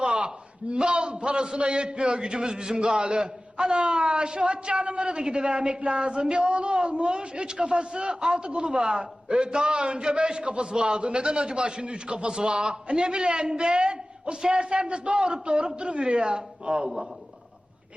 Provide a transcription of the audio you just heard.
Var. Nal parasına yetmiyor gücümüz bizim gari. Ana şu Hatice Hanımlara da gidivermek lazım. Bir oğlu olmuş, üç kafası, altı kulu var. Daha önce beş kafası vardı. Neden acaba şimdi üç kafası var? Ne bileyim ben. O sersem de doğurup doğurup duruveriyor. Allah Allah.